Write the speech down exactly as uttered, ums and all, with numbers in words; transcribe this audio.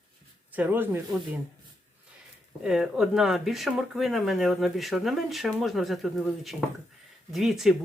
Це розмір один. Одна більша морквина, в мене одна більша, одна менша, можна взяти одну величеньку. Дві цибулі.